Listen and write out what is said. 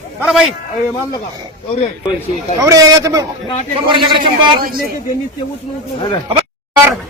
अरे भाई, अरे याचं 100 याच्याकडे 100.